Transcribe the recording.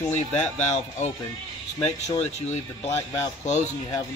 Leave that valve open. Just make sure that you leave the black valve closed and you have